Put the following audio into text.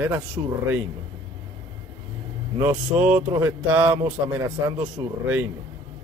Era su reino. Nosotros estábamos amenazando su reino.